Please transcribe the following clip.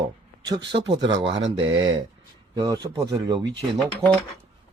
척 서포트라고 하는데, 요 서포트를 요 위치에 놓고.